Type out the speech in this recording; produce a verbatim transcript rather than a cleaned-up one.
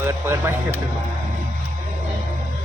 ปิดเปิดไหม